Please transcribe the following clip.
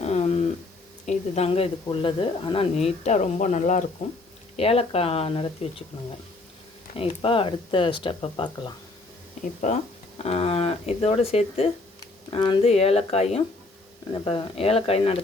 இது தாங்க இதுக்கு உள்ளது. ஆனால் நீட்டாக ரொம்ப நல்லாயிருக்கும். ஏலக்காய் நடத்தி வச்சுக்கணுங்க. இப்போ அடுத்த ஸ்டெப்பை பார்க்கலாம். இப்போ இதோடு சேர்த்து நான் வந்து ஏலக்காயும் நடத்தி.